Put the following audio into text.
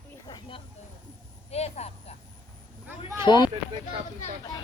শোন।